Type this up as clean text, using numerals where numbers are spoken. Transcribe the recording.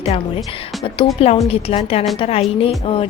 त्यामुळे मग तूप लावून घेतला आणि त्यानंतर आईने.